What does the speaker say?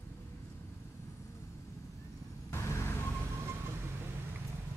(no speech)